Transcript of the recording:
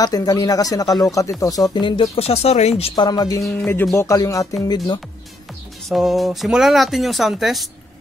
Natin kanina kasi naka-low cut ito. So pinindot ko siya sa range para maging medyo vocal yung ating mid, no. So simulan natin yung sound test.